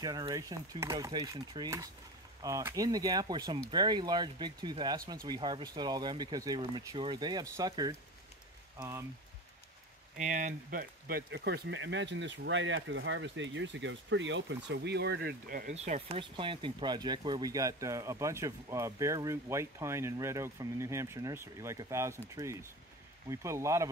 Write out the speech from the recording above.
Generation, two rotation trees. In the gap were some very large bigtooth aspens. We harvested all them because they were mature. They have suckered. But of course, imagine this right after the harvest 8 years ago. It's pretty open. So we ordered, this is our first planting project where we got a bunch of bare root white pine and red oak from the New Hampshire nursery, like 1,000 trees. We put a lot of